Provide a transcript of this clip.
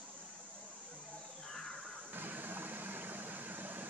(no speech)